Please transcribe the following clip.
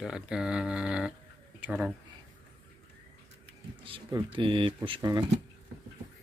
Ada corong seperti posko lah.